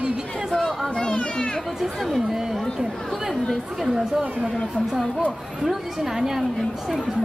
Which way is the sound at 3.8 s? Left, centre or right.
Centre.